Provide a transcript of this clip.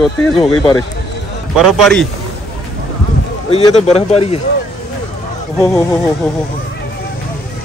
तो तेज़ हो गई बारिश। बर्फबारी, ये तो बर्फबारी है। हो।